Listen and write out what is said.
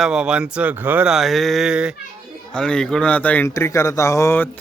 बाबांचं घर आहे आणि इकडून आता एंट्री करत आहोत.